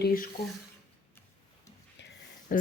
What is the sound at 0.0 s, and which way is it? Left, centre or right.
Speech, left.